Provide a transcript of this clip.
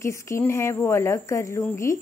की स्किन है वो अलग कर लूँगी।